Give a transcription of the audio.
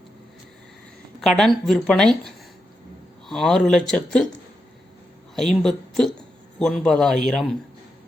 கடன் விற்பனை 6,59,000.